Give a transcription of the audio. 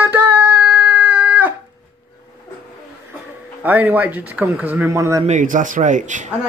I only wanted you to come because I'm in one of them moods, that's Rach. I know.